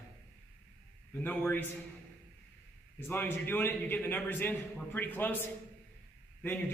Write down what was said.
But no worries. As long as you're doing it and you're getting the numbers in, we're pretty close. Then you're